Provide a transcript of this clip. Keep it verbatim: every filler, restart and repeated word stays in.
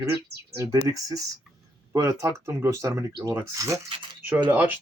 Gibi e, deliksiz. Böyle taktım göstermelik olarak size. Şöyle açtım.